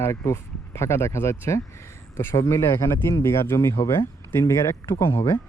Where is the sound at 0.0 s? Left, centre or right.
Left.